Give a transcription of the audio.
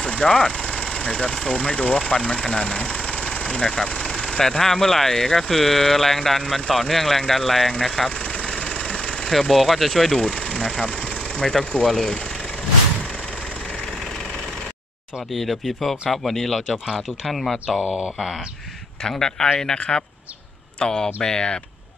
สุดยอด เดี๋ยวจะซูมให้ดูว่าควันมันขนาดไหน นี่นะครับ แต่ถ้าเมื่อไหร่ก็คือแรงดันมันต่อเนื่องแรงดันแรงนะครับ เทอร์โบก็จะช่วยดูดนะครับ ไม่ต้องกลัวเลย สวัสดี The People ครับ วันนี้เราจะพาทุกท่านมาต่อ ถังดักไอนะครับ ต่อแบบ